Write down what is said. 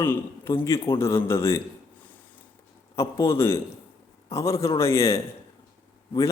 தொங்கிக் கொண்டிருந்தது. அப்போது அவர்களுடைய